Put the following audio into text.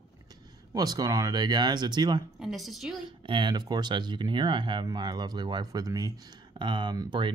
What's going on today, guys? It's Eli. And this is Julie. And of course, as you can hear, I have my lovely wife with me, Braden.